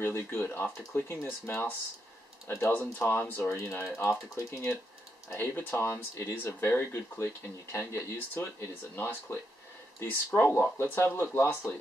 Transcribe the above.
Really good. After clicking this mouse a dozen times, or you know, after clicking it a heap of times, it is a very good click and you can get used to it. It is a nice click. The Scrolllock, let's have a look lastly.